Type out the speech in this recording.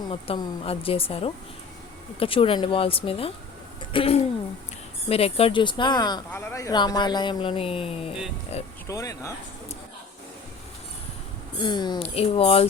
మొత్తం అది చేశారు. ఇక్కడ చూడండి వాల్స్ మీద మీరు ఎక్కడ చూసినా రామాలయంలోని స్టోనేనా? ఈ వాల్స్.